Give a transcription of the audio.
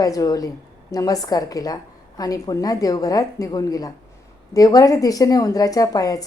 पाय जुळवले, नमस्कार केला आणि पुन्हा देवघरात निघून गेला. देवघराच्या दिशेने उंदराच्या पायाचे.